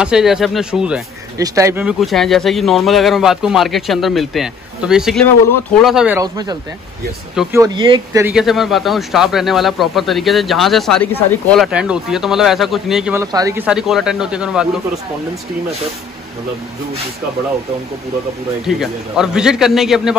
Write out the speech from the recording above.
से जैसे अपने शूज़ हैं इस टाइप में भी कुछ हैं, जैसे कि नॉर्मल अगर मैं बात करूँ मार्केट के अंदर मिलते हैं, तो बेसिकली मैं बोलूँगा थोड़ा सा वेयर हाउस में चलते हैं। Yes sir. क्योंकि और ये एक तरीके से मैं बताऊँ स्टाफ रहने वाला प्रॉपर तरीके से, जहाँ से सारी की सारी कॉल अटेंड होती है, तो मतलब ऐसा कुछ नहीं है कि मतलब सारी की सारी कॉल अटेंड होती है। अगर मैं बात करूँ करस्पॉन्डेंस टीम है सर, मतलब जो जिसका बड़ा होता है उनको पूरा का पूरा एक ठीक है। और विजिट करने की अपने।